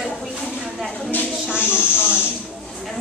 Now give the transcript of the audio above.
That we can have that new shiny heart. And